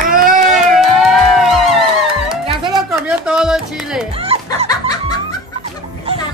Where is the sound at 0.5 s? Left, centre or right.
Centre.